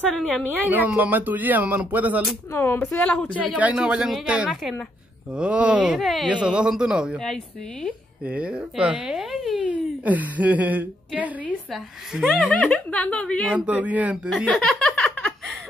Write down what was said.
Salir ni a mí, ay, No, mamá es tuya, mamá no puede salir. No, hombre, si ya la juché yo. Ay, no vayan ustedes. Nada que nada. Oh, ¿y esos dos son tu novio? Ay, sí. Epa. ¡Ey! ¡Qué risa! Sí. Dando dientes. ¿Cuántos dientes?